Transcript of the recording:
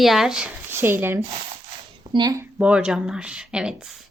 Diğer şeylerimiz ne? Borcamlar. Evet.